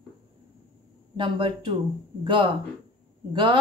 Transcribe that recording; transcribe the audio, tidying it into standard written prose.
Number 2, G. G.